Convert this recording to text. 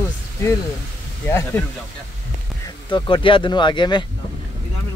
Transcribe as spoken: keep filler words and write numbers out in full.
Still यार तो कोटिया दोनों आगे में।